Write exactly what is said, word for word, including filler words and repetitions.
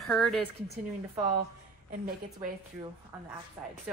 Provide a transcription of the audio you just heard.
Hurd is continuing to fall and make its way through on the outside. So.